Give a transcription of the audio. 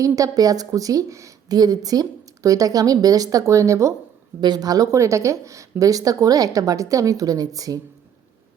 3টা পেঁয়াজ কুচি দিয়ে দিচ্ছি। তো এটাকে আমি বেরেস্তা করে নেব। বেশ ভালো করে এটাকে বেরেস্তা করে একটা বাটিতে আমি তুলে নিচ্ছি।